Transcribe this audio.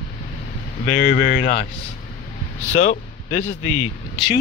Very, very nice. So this is the